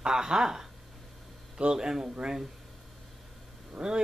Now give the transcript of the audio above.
Aha! Gold emerald ring. Really?